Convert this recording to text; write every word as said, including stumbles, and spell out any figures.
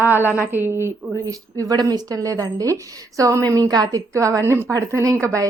అలా నాకు ఇవ్వడం ఇష్టం లేదండి. సో మేము ఇంకా ఆ తిట్టు అవన్నీ పడుతూనే ఇంకా బయ.